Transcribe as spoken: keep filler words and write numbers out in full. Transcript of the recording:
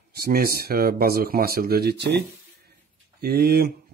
Смесь базовых масел для детей и